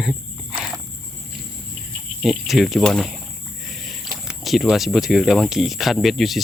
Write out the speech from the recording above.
นี่ถืกอยู่บ่นี่ คิดว่าสิบ่ถืกแล้ว เมื่อกี้คันเบ็ดอยู่